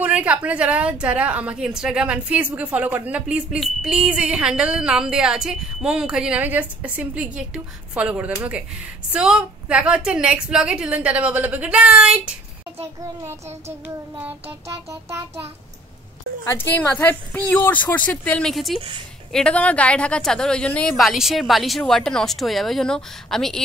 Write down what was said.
বলে রেখে আপনারা যারা যারা আমাকে ইনস্টাগ্রাম অ্যান্ড ফেসবুকে ফলো করেন না, please please please এই যে হ্যান্ডেলের নাম দেওয়া আছে মৌ মুখার্জি নামে, জাস্ট সিম্পলি গিয়ে একটু ফলো করে দেবেন। ওকে, সো দেখা হচ্ছে নেক্সট ব্লগে। Till then tata, bye bye, good night. আজকে এই মাথায় পিওর সর্ষের তেল মেখেছি। এটা তো আমার গায়ে ঢাকার চাদর, ওই জন্য এই বালিশের ওয়ারটা নষ্ট হয়ে যাবে, ওই জন্য আমি।